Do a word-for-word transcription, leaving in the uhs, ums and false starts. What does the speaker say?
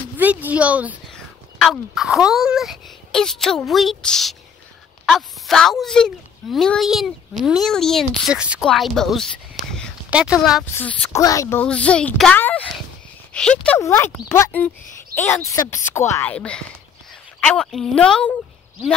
Videos. Our goal is to reach a thousand million million subscribers. That's a lot of subscribers. So you gotta hit the like button and subscribe. I want no.